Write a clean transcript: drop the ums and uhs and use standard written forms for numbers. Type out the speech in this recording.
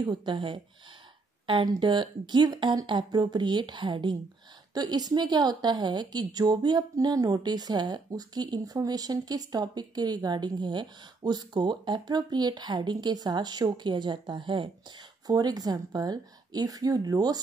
होता है। And give an appropriate heading. तो इसमें क्या होता है कि जो भी अपना नोटिस है उसकी इंफॉर्मेशन किस टॉपिक के रिगार्डिंग है उसको अप्रोप्रिएट हेडिंग के साथ शो किया जाता है। For example, if you lost